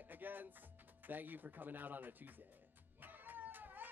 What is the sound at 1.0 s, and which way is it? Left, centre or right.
Speech, right.